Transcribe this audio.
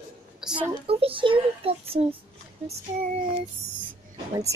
So over here we've got some princess. Once.